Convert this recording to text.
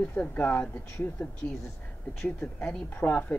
Truth of God, the truth of Jesus, the truth of any prophet.